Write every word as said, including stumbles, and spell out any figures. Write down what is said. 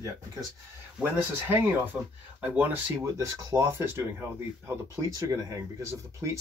Yet, because when this is hanging off them, I want to see what this cloth is doing, how the how the pleats are gonna hang, because if the pleats